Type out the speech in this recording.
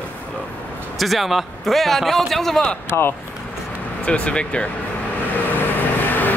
Hello，就这样吗？对啊，你要讲什么？好，这个是 Victor。